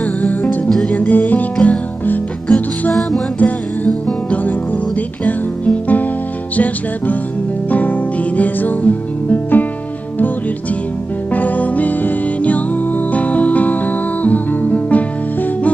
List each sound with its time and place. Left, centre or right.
0.0 s music: left
2.9 s music: centre
3.3 s music: left
11.3 s music: left